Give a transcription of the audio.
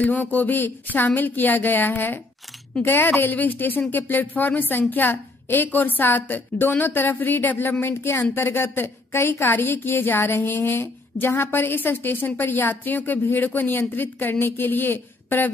पहलुओं को भी शामिल किया गया है। गया रेलवे स्टेशन के प्लेटफॉर्म संख्या 1 और 7 दोनों तरफ रीडेवलपमेंट के अंतर्गत कई कार्य किए जा रहे हैं, जहां पर इस स्टेशन पर यात्रियों के भीड़ को नियंत्रित करने के लिए।